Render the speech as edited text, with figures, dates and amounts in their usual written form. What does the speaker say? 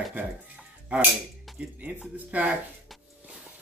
Pack. All right, getting into this pack.